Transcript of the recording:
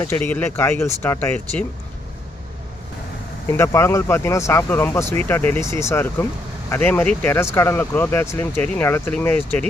செடிகளில் காய்கள் ஸ்டார்ட் ஆயிடுச்சு. இந்த பழங்கள் பார்த்திங்கன்னா சாப்பிட ரொம்ப ஸ்வீட்டாக டெலிசியஸாக இருக்கும். அதே மாதிரி டெரஸ் கார்டனில் க்ரோ பேக்ஸ்லேயும் சரி, நிலத்துலையுமே சரி.